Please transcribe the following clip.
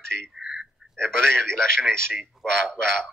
Badaheeda ilaashanaysay baa.